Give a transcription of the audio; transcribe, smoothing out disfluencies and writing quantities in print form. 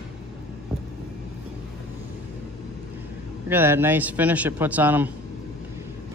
Look at that nice finish it puts on them.